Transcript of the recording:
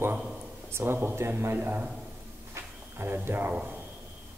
Quoi? Ça va porter un mal à la da'wah.